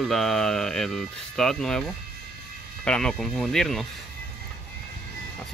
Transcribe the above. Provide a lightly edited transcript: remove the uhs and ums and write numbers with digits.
El stud nuevo para no confundirnos.